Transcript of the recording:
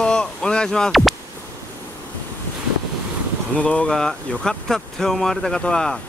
お願いします。この動画良かったって思われた方は。